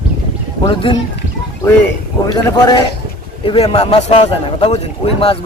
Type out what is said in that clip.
কোনোদিন ওই অভিযানের পরে এবার মাছ পাওয়া যায় না, কথা বুঝছেন? ওই মাছ।